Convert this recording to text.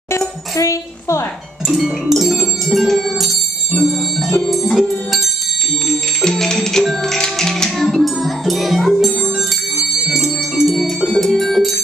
2, 3, 4.